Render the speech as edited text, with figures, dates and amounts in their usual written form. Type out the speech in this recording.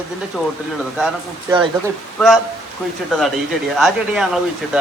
ഇതിന്റെ ചോട്ടിലുള്ളത്. കാരണം കുട്ടികൾ ഇതൊക്കെ ഇപ്പൊ കുഴിച്ചിട്ടതാണ് ഈ ചെടി. ആ ചെടി ഞങ്ങൾ കുഴിച്ചിട്ട.